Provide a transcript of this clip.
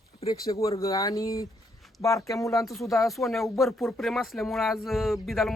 प्रेक्षक वर्ग आणि बारक्या मुलांचं सुद्धा सोन्यावर भरपूर प्रेम असल्यामुळे आज बिदाल.